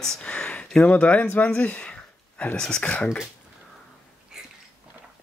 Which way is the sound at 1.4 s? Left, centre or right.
Centre.